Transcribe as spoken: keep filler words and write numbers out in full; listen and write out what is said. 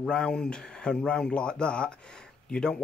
Round and round like that. You don't